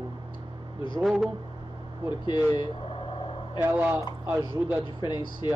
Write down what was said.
do jogo, porque ela ajuda a diferenciar.